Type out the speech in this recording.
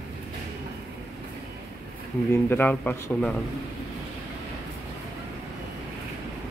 Vindrà el personal.